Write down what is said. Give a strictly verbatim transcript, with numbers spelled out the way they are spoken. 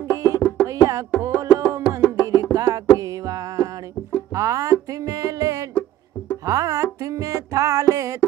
मैया खोलो मंदिर का केवाड़। हाथ में ले हाथ में थाले।